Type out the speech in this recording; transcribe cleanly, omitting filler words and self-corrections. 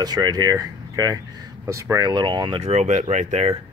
This right here, okay? Let's spray a little on the drill bit right there.